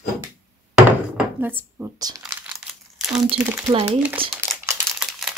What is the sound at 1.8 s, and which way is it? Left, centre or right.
Speech, centre.